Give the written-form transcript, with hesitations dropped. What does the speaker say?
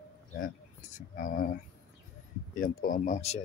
Yan. Yan po ang mga siya.